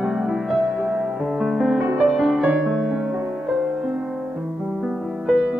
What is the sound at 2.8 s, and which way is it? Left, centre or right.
Music, centre.